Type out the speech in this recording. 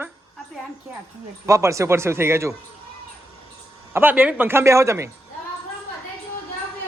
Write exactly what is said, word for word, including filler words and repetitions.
આ પેન ખેંચ્યું એટલે. અબા, પરસેવો પરસેવો થઈ ગયા જો. અબા, બે મિનિટ પંખામાં બેહો તમે.